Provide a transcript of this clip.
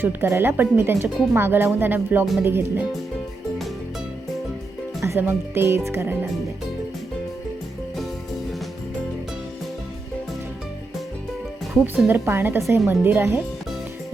Shoot करायला, but मी त्यांच्या खूप मागं लागून त्यांना व्लॉगमध्ये घेतलं आहे. असं मग तेच करायला लागले. खूप सुंदर पाण्यात असं हे मंदिर आहे.